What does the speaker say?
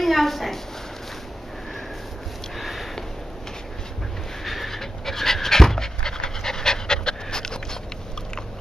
Outside.